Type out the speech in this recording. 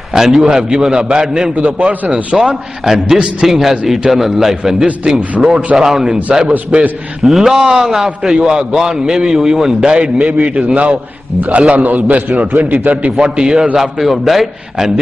And you have given a bad name to the person and so on. And this thing has eternal life. And this thing floats around in cyberspace long after you are gone. Maybe you even died. Maybe it is now, Allah knows best, 20, 30, 40 years after you have died. And